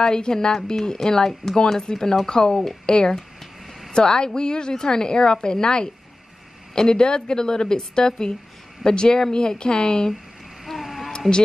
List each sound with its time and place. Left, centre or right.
0.0 s a woman's voice: left
10.6 s a sound: centre
11.1 s speech: left